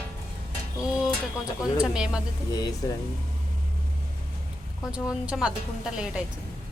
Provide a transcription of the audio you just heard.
ఊరికే కొంచెం కొంచెం ఏం అద్దుతుంది, కొంచెం కొంచెం అద్దుకుంటా లేట్ అవుతుంది.